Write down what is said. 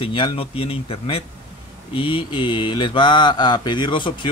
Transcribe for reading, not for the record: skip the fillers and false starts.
Señal no tiene internet y les va a pedir dos opciones.